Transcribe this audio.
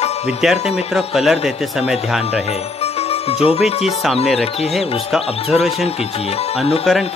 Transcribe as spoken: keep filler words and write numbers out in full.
विद्यार्थी मित्रों, कलर देते समय ध्यान रहे, जो भी चीज़ सामने रखी है उसका ऑब्जर्वेशन कीजिए, अनुकरण।